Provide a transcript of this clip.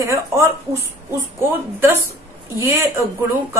है और उसको 10 ये गुणों का।